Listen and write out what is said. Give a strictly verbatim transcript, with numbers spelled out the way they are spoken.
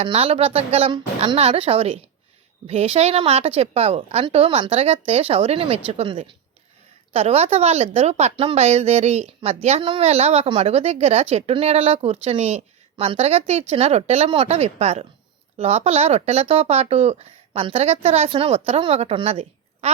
ఎన్నాళ్ళు బ్రతకగలం అన్నాడు శౌరి. భేషైన మాట చెప్పావు అంటూ మంత్రగత్తె శౌరిని మెచ్చుకుంది. తరువాత వాళ్ళిద్దరూ పట్నం బయలుదేరి మధ్యాహ్నం వేళ ఒక మడుగు దగ్గర చెట్టు నీడలో కూర్చొని మంత్రగత్తె ఇచ్చిన రొట్టెల మూట విప్పారు. లోపల రొట్టెలతో పాటు మంత్రగత్తె రాసిన ఉత్తరం ఒకటున్నది. ఆ.